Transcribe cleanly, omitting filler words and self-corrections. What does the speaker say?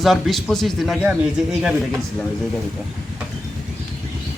20-25 দিন আগে আমি এই যে এই গাভিটা কিনছিলাম, এই যে এই গাভিটা।